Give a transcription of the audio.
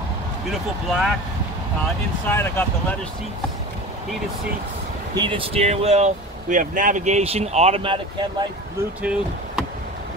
Beautiful black. Inside, I got the leather seats, heated seats, heated steering wheel. We have navigation, automatic headlights, Bluetooth.